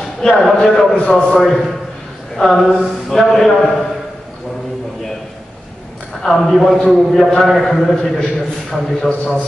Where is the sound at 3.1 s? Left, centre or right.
Centre.